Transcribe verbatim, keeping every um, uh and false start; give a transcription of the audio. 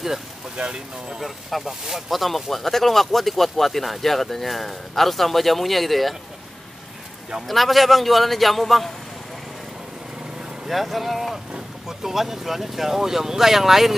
Gitu. Pegalinu. Biar tambah kuat. Oh, tambah kuat. Katanya kalau nggak kuat dikuat-kuatin aja katanya. Harus tambah jamunya gitu ya. Jamu. Kenapa sih abang jualannya jamu, Bang? Ya karena kebutuhannya jualnya jamu. Oh, jamu. Enggak yang lain.